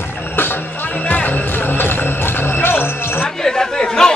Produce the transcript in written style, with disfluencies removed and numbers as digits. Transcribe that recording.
Yo, that's it, that's it. No.